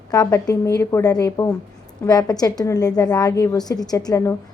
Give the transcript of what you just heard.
కాబట్టి మీరు కూడా రేపు వేప చెట్టును లేదా రాగి, ఉసిరి చెట్లను.